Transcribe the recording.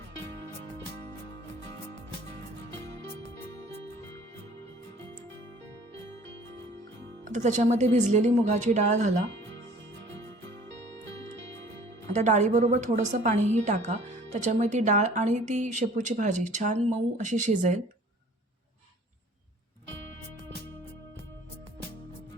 आता त्याच्यामध्ये भिजलेली मुगाची डाळ घाला. आता डाळीबरोबर थोडंसं पाणीही टाका, त्याच्यामुळे ती डाळ आणि ती शेपूची भाजी छान मऊ अशी शिजेल.